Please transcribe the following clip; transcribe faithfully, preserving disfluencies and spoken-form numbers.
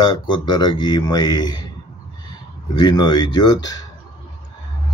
Так вот, дорогие мои, вино идет.